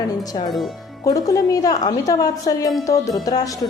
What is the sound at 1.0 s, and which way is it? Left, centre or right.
A woman's voice, left.